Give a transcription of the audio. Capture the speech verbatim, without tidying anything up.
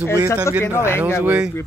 Güey, están bien que no venga, raros, güey.